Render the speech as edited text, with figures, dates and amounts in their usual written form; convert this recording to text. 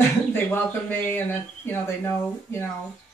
They welcome me, and that, you know, they know, you know,